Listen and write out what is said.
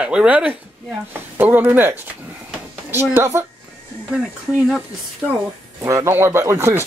We ready? Yeah. What we going to do next? Stuff it? We're going to clean up the stove. Well, don't worry about it. We can clean the